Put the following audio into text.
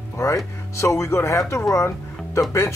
All right, so we're going to have to run the bench.